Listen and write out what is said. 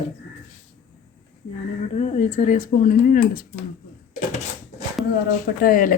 ഞാനിവിടെ ഈ ചെറിയ സ്പൂണിന് 2 സ്പൂൺ ഉപ്പ്. കറുവപ്പട്ട.